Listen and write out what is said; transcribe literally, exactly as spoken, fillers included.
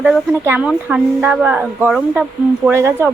ওখানে কেমন ঠান্ডা বা গরমটা পড়ে গেছে।